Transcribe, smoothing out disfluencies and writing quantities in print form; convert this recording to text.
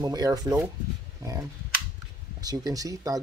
Airflow. Ayan. As you can see,